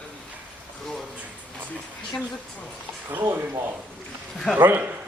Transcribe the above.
Чем Крови мало. Правильно?